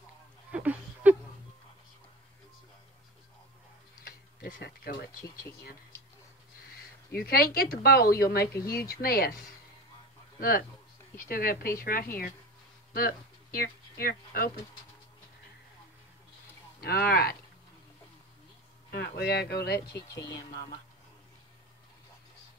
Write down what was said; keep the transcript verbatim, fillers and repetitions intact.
Just have to go let Chi-Chi in. You can't get the bowl, you'll make a huge mess. Look, you still got a piece right here. Look, here, here, open. Alrighty. Alright, we gotta go let Chi-Chi in, Mama.